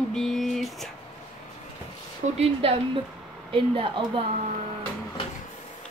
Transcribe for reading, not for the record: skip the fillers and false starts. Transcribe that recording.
These. Putting them in the oven.